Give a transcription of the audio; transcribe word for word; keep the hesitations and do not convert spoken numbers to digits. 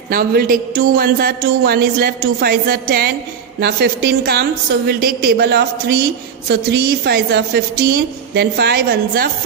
Now we will take two ones are two, one is left, two fives are ten. Now fifteen comes, so we will take table of three. So three fives are fifteen, then five ones are five.